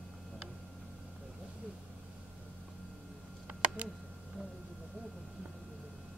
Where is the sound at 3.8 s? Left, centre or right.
Right.